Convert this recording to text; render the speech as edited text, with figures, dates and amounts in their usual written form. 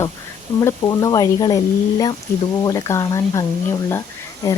നമ്മൾ പോകുന്ന വഴികളെല്ലാം ഇതുപോലെ കാണാൻ ഭംഗിയുള്ള.